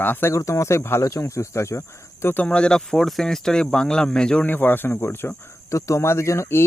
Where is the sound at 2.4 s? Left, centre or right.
Centre.